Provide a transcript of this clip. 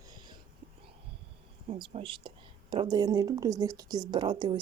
Ось бачите. Правда, я не люблю з них тоді збирати ось.